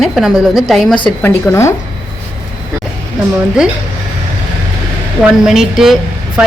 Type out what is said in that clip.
இப்போ நம்ம இதில் வந்து டைமர் செட் பண்ணிக்கணும். நம்ம வந்து 1 மினிட்டு 5.